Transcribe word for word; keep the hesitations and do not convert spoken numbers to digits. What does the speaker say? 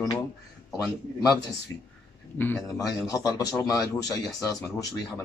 نوم، طبعا ما بتحس فيه. يعني لما نحط على البشرة ما لهوش اي إحساس، ما لهوش ريحه، ما.